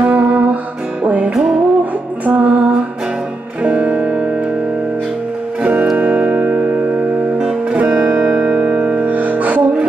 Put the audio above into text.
외롭다.